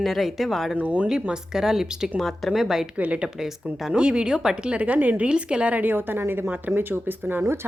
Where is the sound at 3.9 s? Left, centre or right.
Centre.